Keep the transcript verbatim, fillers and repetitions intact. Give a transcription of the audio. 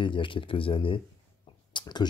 Il y a quelques années, que